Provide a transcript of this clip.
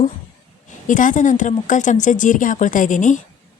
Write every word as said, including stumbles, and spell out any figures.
ಇದಾದ ನಂತರ ಮುಕ್ಕಾಲು ಚಮಚ ಜೀರಿಗೆ ಹಾಕೊಳ್ತಾ ಇದ್ದೀನಿ.